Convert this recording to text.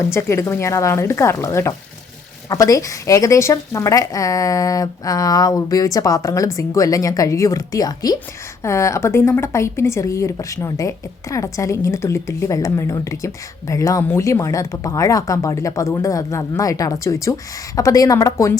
കൊഞ്ചൊക്കെ എടുക്കുമ്പോൾ ഞാൻ അതാണ് എടുക്കാറുള്ളത് കേട്ടോ. അപ്പോൾ അതേ ഏകദേശം നമ്മുടെ ഉപയോഗിച്ച പാത്രങ്ങളും സിങ്കും എല്ലാം ഞാൻ കഴുകി വൃത്തിയാക്കി. അപ്പോൾ അതേ നമ്മുടെ പൈപ്പിന് ചെറിയൊരു പ്രശ്നമുണ്ട്. എത്ര അടച്ചാലും ഇങ്ങനെ തുള്ളി തുള്ളി വെള്ളം വീണുകൊണ്ടിരിക്കും. വെള്ളം അമൂല്യമാണ്, അതിപ്പോൾ പാഴാക്കാൻ പാടില്ല. അപ്പോൾ അതുകൊണ്ട് അത് നന്നായിട്ട് അടച്ചു വെച്ചു. അപ്പോൾ അതേ നമ്മുടെ കൊഞ്ച്.